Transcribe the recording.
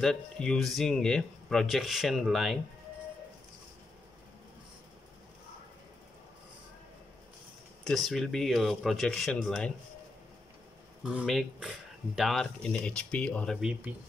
That using a projection line, this will be a projection line. Make dark in HP or a VP.